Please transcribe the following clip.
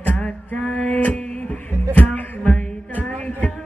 ตัดใจ ทำไม่ได้เจอ